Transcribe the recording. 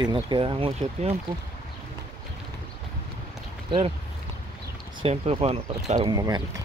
No queda mucho tiempo, pero siempre es bueno apartar un momento.